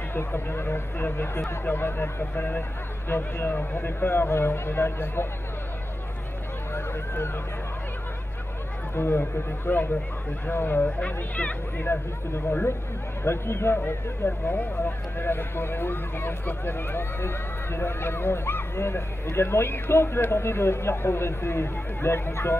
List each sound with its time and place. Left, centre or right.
0.1 s speech: left
6.7 s a sound: left
8.9 s speech: left
11.0 s speech: left
13.2 s speech: left